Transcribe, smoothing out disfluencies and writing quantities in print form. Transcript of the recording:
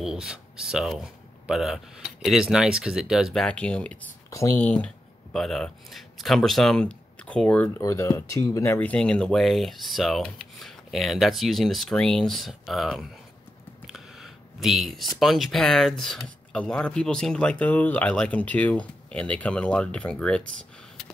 So, but it is nice because it does vacuum. It's clean, but it's cumbersome, the cord or the tube and everything in the way. So, and that's using the screens. The sponge pads, a lot of people seem to like those. I like them too, and they come in a lot of different grits.